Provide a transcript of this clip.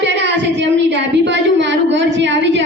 બેઠા હશે, તેમની ડાબી બાજુ મારું ઘર છે, આવી જાઓ.